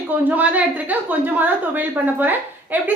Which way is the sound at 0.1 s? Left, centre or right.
Centre.